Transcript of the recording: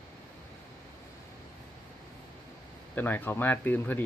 แต่หน่อยเขามาตื่นพอดี